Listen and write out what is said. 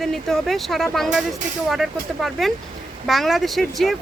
নিতে হবে। সারা বাংলাদেশ থেকে অর্ডার করতে পারবেন। বাংলাদেশের যে